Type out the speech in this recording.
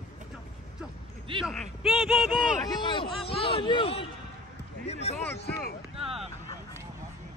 Jump, jump, jump. Ball, ball, ball! Ball on you! He hit his arm too. Nah.